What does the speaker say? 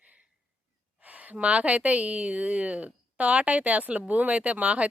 మాకైతే ఈ తోట అయితే అసలు భూమి అయితే మాకైతే.